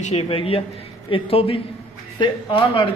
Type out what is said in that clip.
شیپ ہیگی آ ایتھوں دی، تے آہ لڑ۔